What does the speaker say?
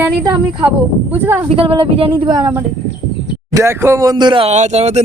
বিরিয়ানিটা আমি খাবো, বুঝলা? বিকালবেলা বিরিয়ানি দিবে আর আমাদের। দেখো বন্ধুরা, আজ আমাদের।